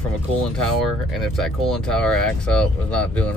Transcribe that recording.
From a cooling tower, and if that cooling tower acts up, is not doing